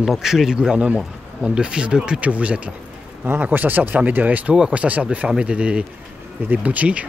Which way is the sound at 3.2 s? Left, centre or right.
Right.